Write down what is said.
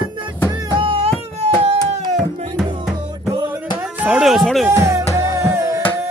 سوڑے ہو، سوڑے ہو۔